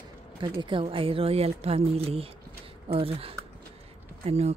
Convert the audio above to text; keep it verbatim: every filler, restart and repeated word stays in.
Pag ikaw ay royal family or ano.